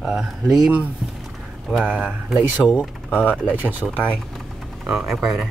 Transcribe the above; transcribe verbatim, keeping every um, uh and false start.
À, lim và lẫy số, à, lẫy chuyển số tay. À, em quay vào đây.